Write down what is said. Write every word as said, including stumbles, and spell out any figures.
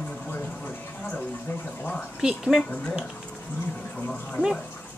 Pete, come here. Come here.